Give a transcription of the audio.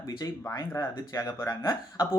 விஜய் பயங்கர அதிர்ச்சியாக போறாங்க. அப்போ.